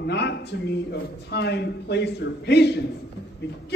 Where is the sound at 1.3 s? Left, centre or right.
Left.